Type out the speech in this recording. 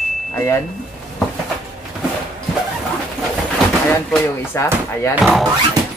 Ayan. Ayan po yung isa. Ayan.